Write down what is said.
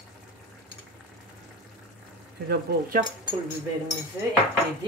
Şöyle bolca pul biberimizi ekledik.